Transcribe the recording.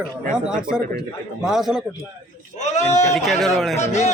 4 ಸಾವಿರ ಕೊಟ್ಟಿವಿ, ಭಾಳ ಸಲ ಕೊಟ್ಟಿವಿ. ಅದಕ್ಕೆ.